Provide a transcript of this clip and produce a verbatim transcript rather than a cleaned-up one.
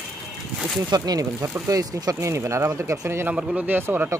Screenshot নিয়ে নেবেন, ঝটপট করে স্ক্রিনশট নিয়ে নেবেন। আর আমাদের ক্যাপশনে যে নাম্বারগুলো দেওয়া আছে, অর্ডারটা।